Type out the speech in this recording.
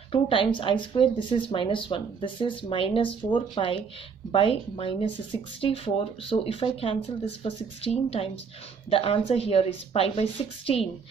2 times I square, this is minus 1, this is minus 4 pi by minus 64. So if I cancel this for 16 times, the answer here is pi by 16.